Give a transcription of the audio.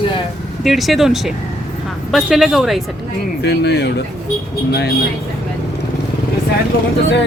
150, 200. हां, बसलेल्या गौराईसाठी. ते नाही एवढं, नाही नाही. साईज बघून तसं.